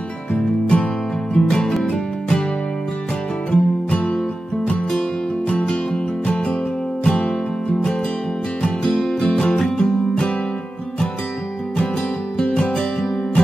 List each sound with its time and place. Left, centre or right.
0.3 s music: left
1.3 s music: centre
3.5 s music: left
5.5 s music: left
7.1 s music: left
8.8 s music: centre
9.2 s music: left